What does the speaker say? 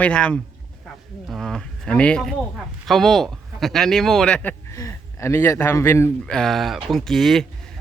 ไม่ทำ ครับ อ๋ออันนี้ ข้าวโม่ครับ ข้าวโม่ อันนี้โม่นะ อันนี้จะทำเป็นปุงกี